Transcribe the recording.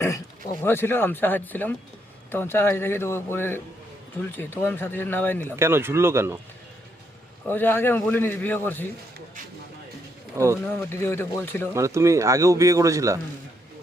ও ঘরে ছিল, আমি চা খাচ্ছিলাম, তখন চা খাইতে দেখি তো ও পরে ঝুলছে, তখন আমি সাথে সাথে নামাই নিলাম। কেন ঝুললো কেন? ও যে আগে আমি বলিনি যে বিয়ে করছি। ও। তখন আমার দিদি হয়তো বলছিল। মানে তুমি আগেও বিয়ে করেছিলা?